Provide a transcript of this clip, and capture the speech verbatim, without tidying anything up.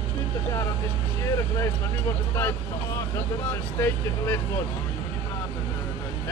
Twintig jaar aan het discussiëren geweest, maar nu wordt het tijd dat er een steentje gelegd wordt.